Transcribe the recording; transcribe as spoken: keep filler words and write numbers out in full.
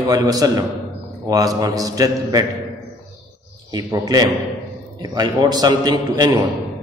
Wasallam was on his deathbed, he proclaimed, "If I owed something to anyone,